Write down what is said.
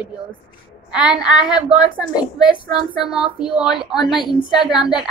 Videos. And I have got some requests from some of you all on my Instagram that